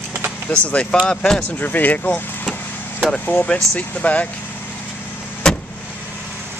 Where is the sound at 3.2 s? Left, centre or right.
Left.